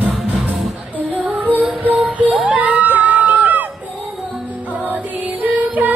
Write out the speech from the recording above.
떨려오는 별빛 어디를.